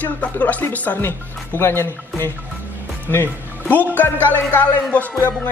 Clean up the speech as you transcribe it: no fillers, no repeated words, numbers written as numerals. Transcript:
Tapi kalau asli besar nih bunganya nih. Nih. Nih. Bukan kaleng-kaleng bosku ya bunga.